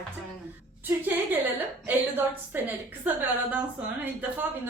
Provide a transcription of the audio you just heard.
Aynen. Türkiye'ye gelelim. 54 senelik kısa bir aradan sonra ilk defa.